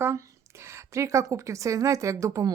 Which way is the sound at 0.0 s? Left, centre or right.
Right.